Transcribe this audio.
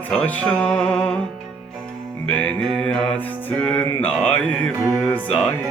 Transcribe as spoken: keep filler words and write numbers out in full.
Taşa beni attın ay kız ay.